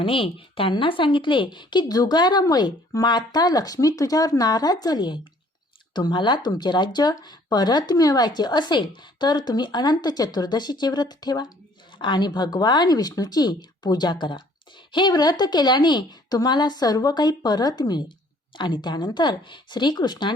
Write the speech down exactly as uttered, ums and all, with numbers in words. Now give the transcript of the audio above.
त्यांना सांगितले की जुगारामुळे माता लक्ष्मी तुझ्यावर नाराज झाली आहे. तुम्हाला तुमचे राज्य परत मिळवायचे असेल तर तुम्ही अनंत चतुर्दशीचे व्रत ठेवा आणि भगवान विष्णूची पूजा करा. हे व्रत केल्याने तुम्हाला सर्व काही परत मिळेल. आणि त्यानंतर श्रीकृष्णाने.